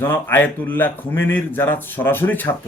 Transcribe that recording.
জনাব আয়াতুল্লাহ খোমেনির যারা সরাসরি ছাত্র।